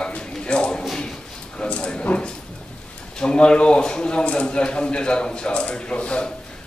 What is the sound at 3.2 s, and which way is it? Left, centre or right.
A man's voice, centre.